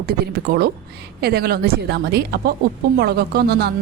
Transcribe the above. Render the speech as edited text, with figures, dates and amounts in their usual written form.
കൂട്ടി തിരുമ്പിക്കോളൂ. ഏതെങ്കിലും ഒന്ന് ചെയ്താൽ മതി. അപ്പോൾ ഉപ്പും മുളകൊക്കെ ഒന്ന്